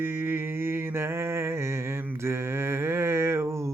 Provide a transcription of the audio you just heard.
Deus.